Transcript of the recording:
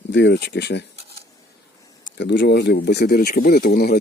Дирочки ще. Це дуже важливо, бо якщо дирочка буде, то воно грати.